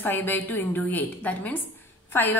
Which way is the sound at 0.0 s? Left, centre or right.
Centre.